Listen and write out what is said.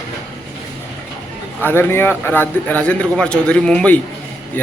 आदरणीय राजेंद्र कुमार चौधरी, मुंबई.